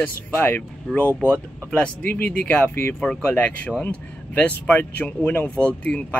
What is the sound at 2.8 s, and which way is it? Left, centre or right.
Speech, left.